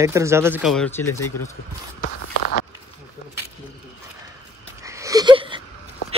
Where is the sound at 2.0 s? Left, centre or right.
Left.